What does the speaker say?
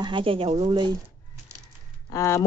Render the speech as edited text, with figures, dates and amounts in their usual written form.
Hai chai dầu lưu ly.